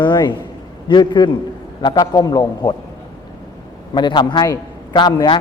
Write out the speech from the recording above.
ย ยืดขึ้น แล้วก็ก้มลงหด มันจะทำให้กล้ามเนื้อ